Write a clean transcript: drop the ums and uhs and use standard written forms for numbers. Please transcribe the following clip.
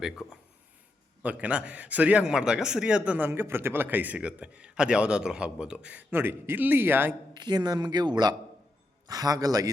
ಬೇಕು, ಓಕೆನಾ? ಸರಿಯಾಗಿ ಮಾಡಿದಾಗ ಸರಿಯಾದ ನಮಗೆ ಪ್ರತಿಫಲ ಕೈ ಸಿಗುತ್ತೆ. ಅದು ಯಾವುದಾದ್ರೂ ಆಗ್ಬೋದು. ನೋಡಿ, ಇಲ್ಲಿ ಯಾಕೆ ನಮಗೆ ಹುಳ ಹಾಗಲ್ಲ.